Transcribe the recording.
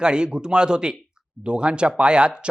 ठिकाणी घुटमळत होती. दोघांच्या पायात.